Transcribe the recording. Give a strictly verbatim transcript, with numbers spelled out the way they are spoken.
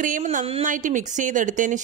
Cream നന്നായിട്ട് mix ചെയ്തെടുത്തതിന്.